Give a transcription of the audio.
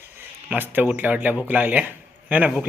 मस्त उठल्या उठल्या भूक लागली है ना, भूक.